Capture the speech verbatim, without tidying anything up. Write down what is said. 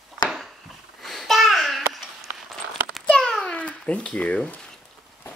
Thank you.